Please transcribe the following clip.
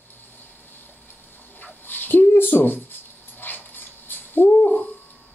Que isso?